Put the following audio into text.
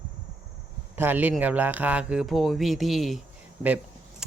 ถ้าเล่นกับราคาคือพวกพี่ที่แบบ